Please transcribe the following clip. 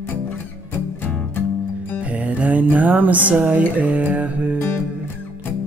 Herr, dein Name sei erhöht.